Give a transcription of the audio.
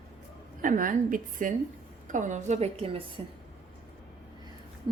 Hemen bitsin. Kavanozda beklemesin.